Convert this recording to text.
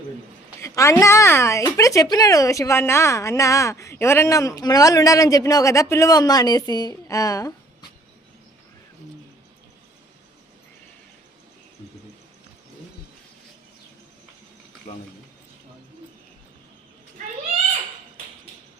అన్నా ఇప్పుడే చెప్పినాడు శివన్న, అన్న ఎవరన్నా మన వాళ్ళు ఉండాలని చెప్పినావు కదా పిలువమ్మ అనేసి.